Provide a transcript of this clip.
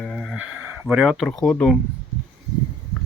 Варіатор ходу.